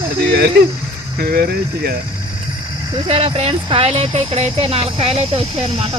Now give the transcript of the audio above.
అది వెరైటీగా. చూసారా ఫ్రెండ్స్, కాయలు అయితే ఇక్కడైతే 4 కాయలు అయితే వచ్చాయన్నమాట.